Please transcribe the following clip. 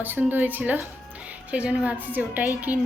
পছন্দ হয়েছিল, সেই জন্য ভাবছি যে ওটাই কিনবো।